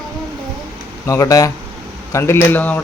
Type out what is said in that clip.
നോക്കട്ടെ, കണ്ടില്ലല്ലോ. നോക്കട്ടെ.